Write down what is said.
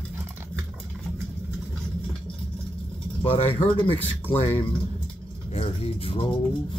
But I heard him exclaim ere he drove.